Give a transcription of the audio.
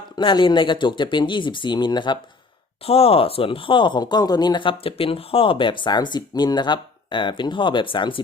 หน้าเลนส์ในกระจกจะเป็น 24 มิลนะครับ ท่อส่วนท่อของกล้องตัวนี้นะครับ จะเป็นท่อแบบ 30 มิลนะครับเป็นท่อแบบ 30